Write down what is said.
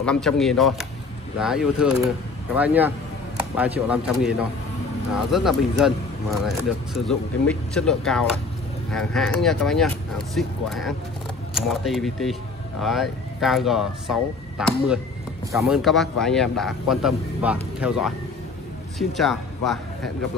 500.000 thôi, giá yêu thương các bác nhá, 3.500.000 thôi. Đó, rất là bình dân mà lại được sử dụng cái mic chất lượng cao này, hàng hãng nha các bác nhá, hàng xịn của hãng Motivity. Đấy, KG680. Cảm ơn các bác và anh em đã quan tâm và theo dõi. Xin chào và hẹn gặp lại.